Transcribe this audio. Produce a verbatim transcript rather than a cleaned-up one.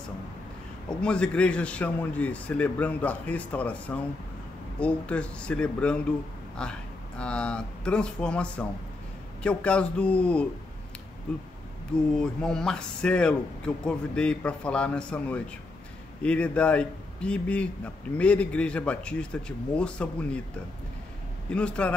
Algumas igrejas chamam de celebrando a restauração, outras celebrando a, a transformação, que é o caso do, do, do irmão Marcelo, que eu convidei para falar nessa noite. Ele é da I P I B, da Primeira Igreja Batista de Moça Bonita, e nos trará